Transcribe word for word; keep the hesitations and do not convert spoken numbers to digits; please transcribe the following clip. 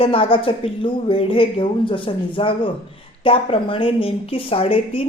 नागाचं पिल्लू वेढे घेऊन जसं निजावं त्याप्रमाणे नेमकी साडेतीन.